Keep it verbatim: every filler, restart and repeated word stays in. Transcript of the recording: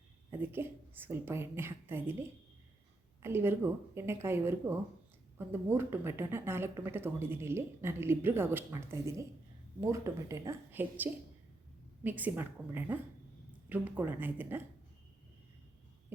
ಅದಕ್ಕೆ ಸ್ವಲ್ಪ ಎಣ್ಣೆ ಹಾಕ್ತಾಯಿದ್ದೀನಿ. ಅಲ್ಲಿವರೆಗೂ ಎಣ್ಣೆ ಕಾಯೋವರೆಗೂ ಒಂದು ಮೂರು ಟೊಮೆಟೊನ, ನಾಲ್ಕು ಟೊಮೆಟೊ ತೊಗೊಂಡಿದ್ದೀನಿ ಇಲ್ಲಿ. ನಾನು ಇಲ್ಲಿ ಇಬ್ರಿಗಾಗೋಷ್ಟು ಮಾಡ್ತಾಯಿದ್ದೀನಿ. ಮೂರು ಟೊಮೆಟೊನ ಹೆಚ್ಚಿ ಮಿಕ್ಸಿ ಮಾಡ್ಕೊಂಬಿಡೋಣ, ರುಬ್ಕೊಳ್ಳೋಣ ಇದನ್ನು.